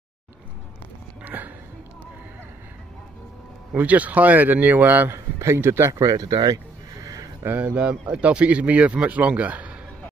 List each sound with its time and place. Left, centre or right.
1.2 s a sound: right
3.7 s speech: right
5.1 s a man's voice: right
7.5 s speech: right